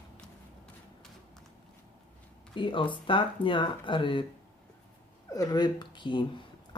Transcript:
I ostatnia rybki.